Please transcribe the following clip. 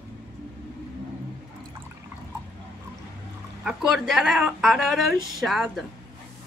A cor dela é alaranjada.